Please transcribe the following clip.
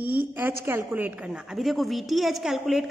H calculate करना। अभी देखो VTH calculate.